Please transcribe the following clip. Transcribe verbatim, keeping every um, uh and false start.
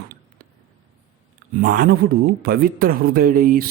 మానవుడు పవిత్ర హృదయుడై.